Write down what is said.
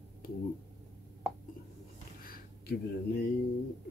We'll give it a name.